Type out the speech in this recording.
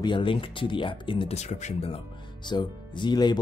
Be a link to the app in the description below. So zLabel